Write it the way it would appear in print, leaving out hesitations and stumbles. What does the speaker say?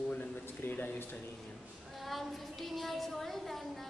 And which grade are you studying in? I'm 15 years old and